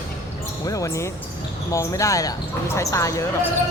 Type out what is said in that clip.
โอ้ยแต่วันนี้มองไม่ได้แหละวันนี้ใช้ตาเยอะแบบ